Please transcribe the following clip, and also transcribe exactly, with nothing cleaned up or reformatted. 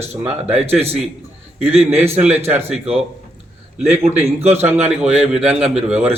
చేస్తున్నా. దయచేసి ఇది నేషనల్ హెచ్ఆర్సీకో లేకుంటే ఇంకో సంఘానికి పోయే విధంగా మీరు వ్యవహరిస్తారు.